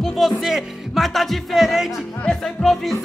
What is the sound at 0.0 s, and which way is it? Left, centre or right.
Music, centre.